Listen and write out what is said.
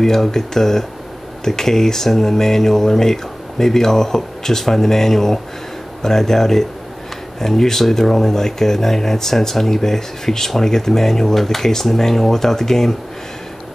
I'll get the case and the manual, or maybe I'll just find the manual, but I doubt it. And usually they're only like 99 cents on eBay if you just want to get the manual or the case and the manual without the game.